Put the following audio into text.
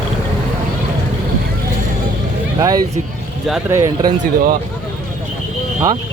Guys, ಜಾತ್ರೆ entrance ಇದು. ಹಾಂ.